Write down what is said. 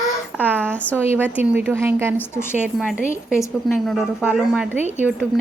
So ಇವತ್ತಿನ video ಹೆಂಗೆ ಅನಿಸ್ತು ಶೇರ್ ಮಾಡಿರಿ. ಫೇಸ್ಬುಕ್ನಾಗ ನೋಡೋರು ಫಾಲೋ ಮಾಡಿರಿ, ಯೂಟ್ಯೂಬ್ನಾಗ.